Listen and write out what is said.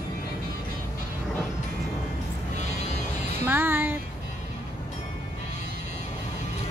Smile.